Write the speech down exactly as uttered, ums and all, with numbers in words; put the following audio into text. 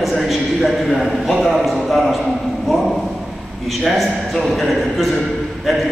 Kezelését illetően határozott álláspontunk van, és ezt az adott keretek között eddig.